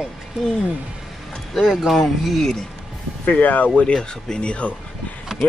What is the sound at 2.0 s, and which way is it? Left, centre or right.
Speech, centre.